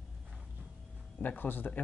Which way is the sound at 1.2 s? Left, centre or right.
Left.